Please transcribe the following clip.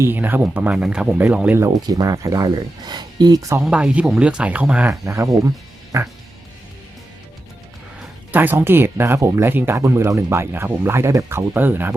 นะครับผมประมาณนั้นครับผมได้ลองเล่นแล้วโอเคมากใช้ได้เลย อีก 2 ใบที่ผมเลือกใส่เข้ามานะครับผมอ่ะ จ่าย2 gauge นะครับผมและทิ้งการ์ดบนมือเรา1ใบนะครับผมไล่ได้แบบเคาน์เตอร์นะครับ